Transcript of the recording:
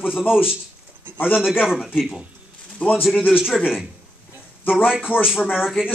With the most are then the government people, the ones who do the distributing. The right course for America is.